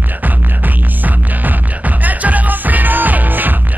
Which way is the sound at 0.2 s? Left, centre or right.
Right.